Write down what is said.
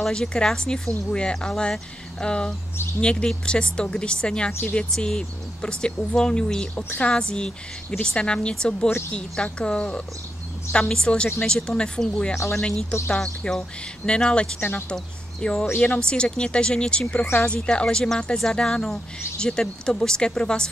Že krásně funguje, ale někdy přesto, když se nějaké věci prostě uvolňují, odchází, když se nám něco bortí, tak ta mysl řekne, že to nefunguje, ale není to tak, jo. Nenaleďte na to. Jo, jenom si řekněte, že něčím procházíte, ale že máte zadáno, že to božské pro vás.